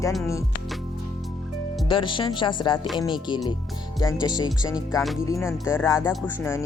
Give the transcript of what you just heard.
त्यांनी दर्शनशास्त्रात MA केले. त्यांच्या शैक्षणिक कामगिरीनंतर राधाकृष्णन.